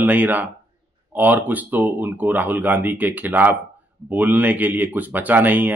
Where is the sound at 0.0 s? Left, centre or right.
Right.